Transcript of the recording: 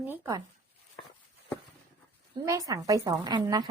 นี้ก่อน แม่สั่งไปสองอันนะคะ